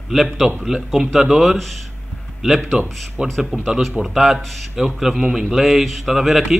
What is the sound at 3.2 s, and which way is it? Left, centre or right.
A man's voice, centre.